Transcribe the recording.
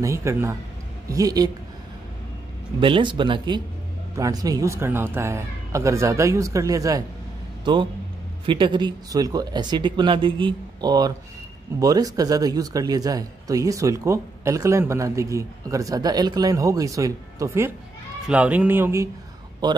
नहीं करना, ये एक बैलेंस बना के प्लांट्स में यूज़ करना होता है। अगर ज़्यादा यूज़ कर लिया जाए तो फिटकरी सोइल को एसिडिक बना देगी और बोरेक्स का ज़्यादा यूज़ कर लिया जाए तो ये सोइल को एल्कलाइन बना देगी। अगर ज़्यादा एल्कलाइन हो गई सोइल तो फिर फ्लावरिंग नहीं होगी। और